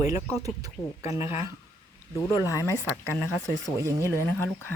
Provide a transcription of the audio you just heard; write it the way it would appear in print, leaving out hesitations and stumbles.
วยๆแล้วก็ถูกๆกันนะคะ ดูลวดลายไม้สักกันนะคะ สวยๆอย่างนี้เลยนะคะ ลูกค้า